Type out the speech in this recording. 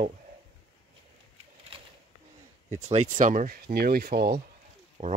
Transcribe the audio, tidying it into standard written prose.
It's late summer, nearly fall, or